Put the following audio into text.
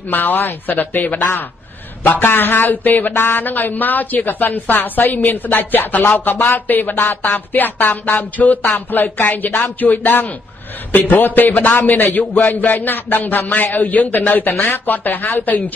មកហើយសិតទេវតា។ បកាហៅទេវតាហ្នឹងឲ្យមកជាកសិនសាក្សី មានស្ដេចចក្រឡោកបាល ទេវតាតាមផ្ទះ តាមដើមឈើ តាមផ្លូវកែងជាដើម ជួយដឹង ពីព្រោះទេវតាមានអាយុវែងវែងណាស់ ដឹងថាម៉ែឪយើងទៅនៅតាណា គាត់ទៅហៅទៅ។